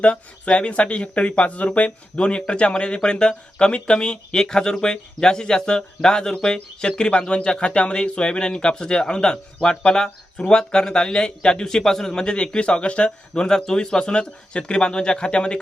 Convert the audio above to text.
सोयाबीनसाठी हेक्टरी 5,000 रुपये, 2 हेक्टरच्या मर्यादेपर्यंत कमीत कमी 1,000 रुपये, जास्तीत जास्त 10,000 रुपये शेतकरी बांधवांच्या खात्यामध्ये सोयाबीन आणि कापसाचे अनुदान वाटपाला सुरुवात करण्यात आलेली आहे. त्या दिवशीपासूनच, म्हणजेच 21 ऑगस्ट 2024 पासूनच शेतकरी बांधवांच्या खात्यामध्ये.